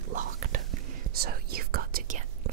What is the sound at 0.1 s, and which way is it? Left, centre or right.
Whispering, right.